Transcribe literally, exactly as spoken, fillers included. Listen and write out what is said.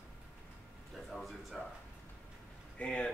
Yes, I was inside. And